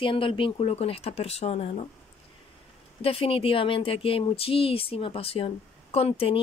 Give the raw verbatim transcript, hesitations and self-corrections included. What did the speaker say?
El vínculo con esta persona, ¿no? Definitivamente aquí hay muchísima pasión contenida.